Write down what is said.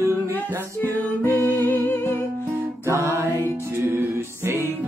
Rescue me, died to save.